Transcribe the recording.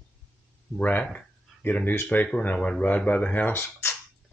rack, get a newspaper, and I would ride by the house.